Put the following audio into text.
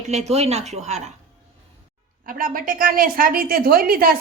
એટલે ધોઈ નાખશું હારા. આપણા બટેકાને સારી રીતે ધોઈ લીધા.